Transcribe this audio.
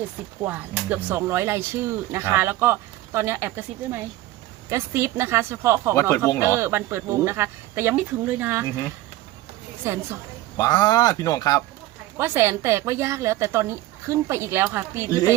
70 กว่าเกือบ 200 รายชื่อนะคะ แล้วก็ตอนนี้แอบกระซิบได้ไหมกระซิบนะคะ เฉพาะของ วันเปิดวงเหรอ น้องคอปเตอร์วันเปิดวงนะคะ แต่ยังไม่ถึงเลยนะ อือฮึ 120,000 ว้าพี่น้องครับ ว่าแสนแตกว่ายากแล้ว แต่ตอนนี้ขึ้นไปอีกแล้วค่ะ ปีนขึ้นไป